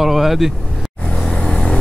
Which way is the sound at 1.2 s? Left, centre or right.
Left.